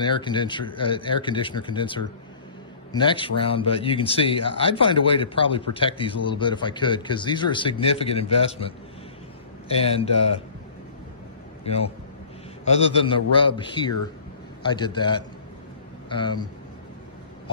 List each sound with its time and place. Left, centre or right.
0.0 s a man's voice: centre
11.6 s a man's voice: left